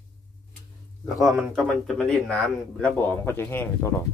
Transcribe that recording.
แล้วก็มันจะไม่เล่นน้ำแล้วบ่อมันก็จะแห้งอยู่ตลอด